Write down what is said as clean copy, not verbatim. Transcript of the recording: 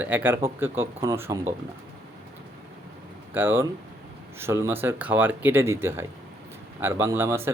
একার পক্ষে কখনো সম্ভব না, কারণ শোল মাছের খাবার কেটে দিতে হয়, আর বাংলা মাছের।